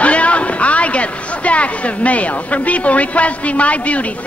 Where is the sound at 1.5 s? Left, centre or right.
Left.